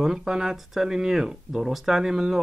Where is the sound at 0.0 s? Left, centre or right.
Centre.